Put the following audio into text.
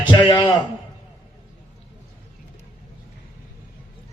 आजच्या या.